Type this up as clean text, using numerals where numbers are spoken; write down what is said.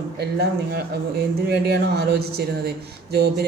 എല്ലാം നിങ്ങൾ എന്തിനു വേണ്ടിയാണോ ആലോചിച്ചിരുന്നത്, ജോബിന്.